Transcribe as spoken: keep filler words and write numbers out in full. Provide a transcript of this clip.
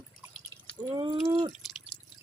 อืด